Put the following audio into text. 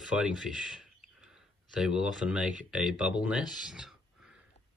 Fighting fish. They will often make a bubble nest.